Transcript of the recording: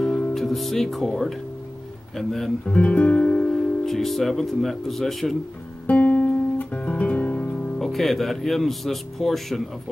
To the C chord, and then G7th in that position. Okay, that ends this portion of